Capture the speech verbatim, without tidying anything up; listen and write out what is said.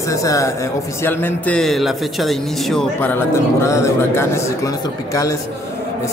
Es eh, oficialmente la fecha de inicio para la temporada de huracanes y ciclones tropicales. Es